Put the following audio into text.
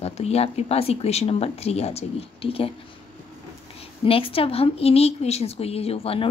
तो ये आपके पास इक्वेशन नंबर 3 आ जाएगी, ठीक है। नेक्स्ट अब हम इन्हीं इक्वेशंस को, ये जो 1 और